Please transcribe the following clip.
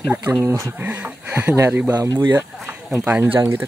Bikin nyari bambu ya yang panjang gitu.